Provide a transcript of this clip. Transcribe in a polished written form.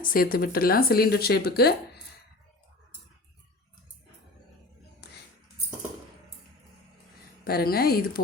சேர்த்து விட்டுடலாம் சிலிண்டர் ஷேப்புக்கு. பாருங்கள், இது.